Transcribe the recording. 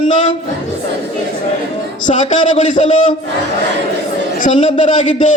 ಸಾಕಾರಗೊಳಿಸಲು ಸನ್ನದ್ಧರಾಗಿದ್ದೇವೆ.